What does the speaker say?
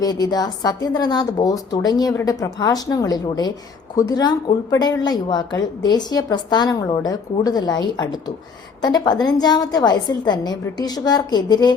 Nivedita, Satyendranath boss തുടങ്ങിയവരുടെ പ്രഭാഷണങ്ങളിലൂടെ ഖുദിറാം ഉൾപ്പെടെയുള്ള യുവാക്കൾ ദേശീയ പ്രസ്ഥാനങ്ങളോട് കൂടുതലായി അടുത്തു. തന്റെ 15-ാമത്തെ വയസ്സിൽ തന്നെ ബ്രിട്ടീഷുകാർക്കെതിരെ